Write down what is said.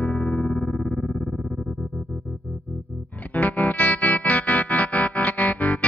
(no speech)